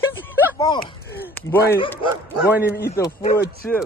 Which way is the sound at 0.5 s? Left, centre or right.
Centre.